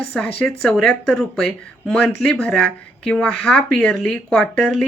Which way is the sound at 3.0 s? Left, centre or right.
Centre.